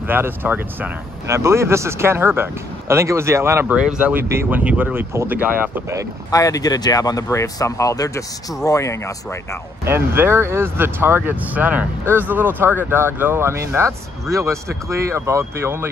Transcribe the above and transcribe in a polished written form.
That is Target Center. And I believe this is Ken Hrbek. I think it was the Atlanta Braves that we beat when he literally pulled the guy off the bag. I had to get a jab on the Braves somehow. They're destroying us right now. And there is the Target Center. There's the little Target dog though. I mean, that's realistically about the only